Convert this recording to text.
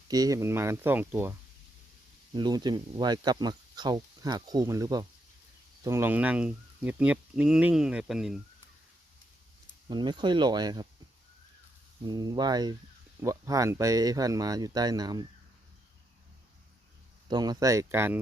กี้เห็นมันมากันสองตัว ไม่รู้มันจะว่ายกลับมาเข้าหาคู่มันหรือเปล่า ต้องลองนั่งเงียบๆนิ่งๆเลยปลานิล มันไม่ค่อยลอยครับ มันว่าย ผ่านไปผ่านมาอยู่ใต้น้ำ ต้องอาศัยการ